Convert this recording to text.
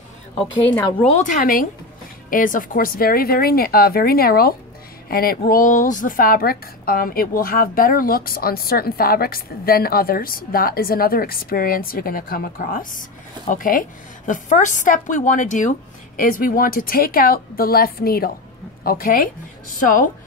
Okay, now rolled hemming is of course very, very, very narrow, and it rolls the fabric. It will have better looks on certain fabrics than others. That is another experience you're going to come across. Okay, the first step we want to do is we want to take out the left needle. Okay, so